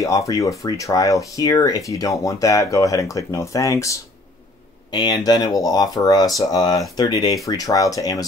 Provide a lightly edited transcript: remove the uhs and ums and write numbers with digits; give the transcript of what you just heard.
Offer you a free trial here. If you don't want that, go ahead and click no thanks. And then it will offer us a 30-day free trial to Amazon.